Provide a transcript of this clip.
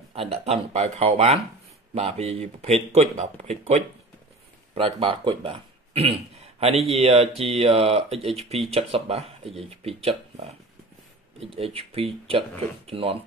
អាចដាក់តាមកប៉ៅខោបានបាទពីប្រភេទគុជបាទប្រភេទគុជប្រើក្បាលគុជបាទហើយនេះជា XHP 70បាទ XHP 7បាទ XHP 7ជំនាន់។